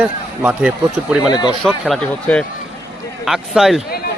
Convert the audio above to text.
মাঠে প্রচুর পরিমাণে দর্শক। খেলাটি হচ্ছে আকসাইল।